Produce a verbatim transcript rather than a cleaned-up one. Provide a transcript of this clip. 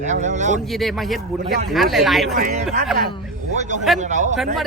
คนที่ได้มาเฮ็ดบุญเฮ็ดทานหลายๆ โอ้ยกระหงเรา เพิ่นบ่